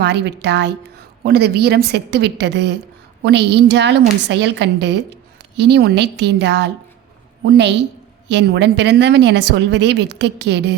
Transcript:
மாறிவிட்டாய். உனது வீரம் செத்துவிட்டது. உன்னை ஈன்றாலும் உன் செயல் கண்டு இனி உன்னை தீண்டாள். உன்னை என் உடன் பிறந்தவன் என சொல்வதே வெட்கக்கேடு.